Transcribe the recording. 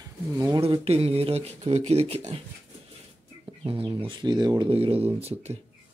ನೋಡಿಬಿಟ್ಟು ನೀರು ಹಾಕಿಕ್ಬೇಕು ಇದಕ್ಕೆ. ಮೋಸ್ಟ್ಲಿ ಇದೇ ಒಡೆದೋಗಿರೋದು ಅನಿಸುತ್ತೆ.